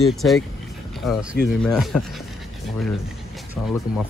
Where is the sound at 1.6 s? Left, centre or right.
Centre.